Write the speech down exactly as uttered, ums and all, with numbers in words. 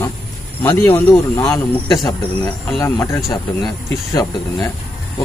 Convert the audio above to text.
மதியம் வந்து ஒரு நாலு முட்டை சாப்பிட்டுருங்க, எல்லாம் மட்டன் சாப்பிடுங்க, ஃபிஷ் சாப்பிட்டுக்குங்க.